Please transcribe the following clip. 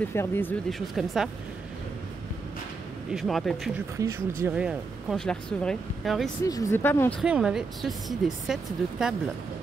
Faire des œufs, des choses comme ça. Et je me rappelle plus du prix, je vous le dirai quand je la recevrai. Alors ici, je vous ai pas montré, on avait ceci, des sets de table.